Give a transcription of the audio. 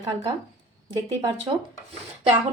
হালকা দেখতেই পারছো। তো এখন।